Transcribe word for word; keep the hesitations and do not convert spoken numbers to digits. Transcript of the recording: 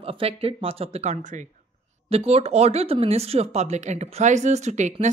Affected much of the country. The court ordered the Ministry of Public Enterprises to take